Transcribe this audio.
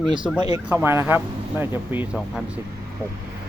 มีซูเมอร์เอ็กเข้ามานะครับ น่าจะปี 2016